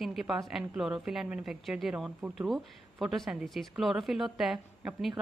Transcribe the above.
इनके पास and chlorophyll and manufacture their own food through photosynthesis. Chlorophyll होता है, अपनी।